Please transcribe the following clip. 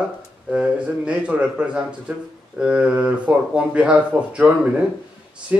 Is a NATO representative on behalf of Germany.